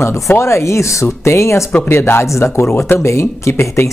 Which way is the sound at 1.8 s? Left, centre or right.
Left.